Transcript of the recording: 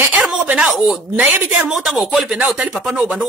Heure moko mpena nayebi te, heure moko ntango okoli mpena otali papa no obanda.